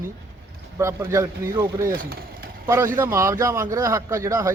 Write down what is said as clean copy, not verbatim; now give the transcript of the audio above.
نہیں، پراجیکٹ نہیں روک رہے اسیں، پر اسیں تاں معاوضہ منگ رہے، حق آ جیہڑا۔